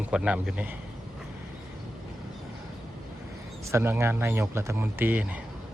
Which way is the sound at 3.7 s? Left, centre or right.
Centre.